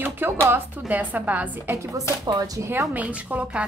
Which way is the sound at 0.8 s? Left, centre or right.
Right.